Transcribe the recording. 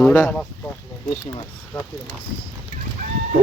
দেশি মাছ, জাতীয় মাছ।